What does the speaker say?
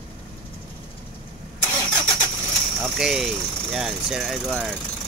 Okay, yan, Sir Edward.